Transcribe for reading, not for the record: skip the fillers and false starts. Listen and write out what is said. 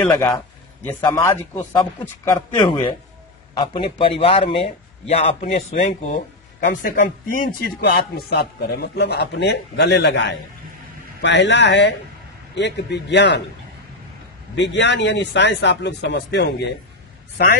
लगा ये समाज को सब कुछ करते हुए अपने परिवार में या अपने स्वयं को कम से कम तीन चीज को आत्मसात करें, मतलब अपने गले लगाए। पहला है एक विज्ञान। विज्ञान यानी साइंस आप लोग समझते होंगे। साइंस।